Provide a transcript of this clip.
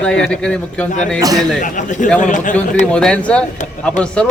या ठिकाणी मुख्यमंत्र्यांनी हे दिलेलं आहे. त्यामुळे मुख्यमंत्री महोदयांचं आपण सर्व.